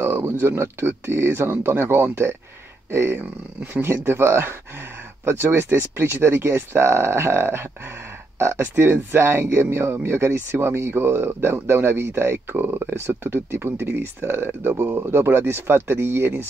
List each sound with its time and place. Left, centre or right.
0.0 s speech: right